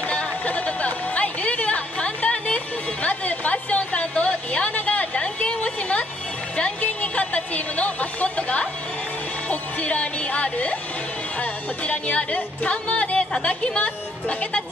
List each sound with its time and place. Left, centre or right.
0.1 s a sound: left
6.8 s speech: left
9.5 s music: left
13.3 s a woman's voice: left